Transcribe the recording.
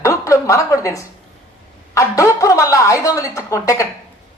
డూప్లు మనకు కూడా తెలుసు. ఆ డూపును మళ్ళా 500 ఇచ్చుకోండి టికెట్.